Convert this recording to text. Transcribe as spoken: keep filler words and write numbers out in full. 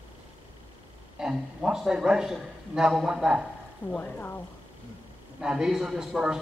And once they registered, never went back. Wow. Now, these are dispersed.